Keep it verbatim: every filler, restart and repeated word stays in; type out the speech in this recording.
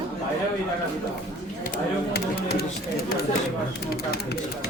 বাইরেও এই টাকা দিতে হবে। বাইরেও কোনো দোকানে।